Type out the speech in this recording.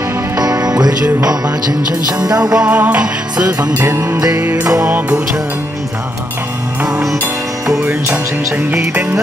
归去火把前尘山道光，四方天地锣鼓成堂。故人伤心身一边。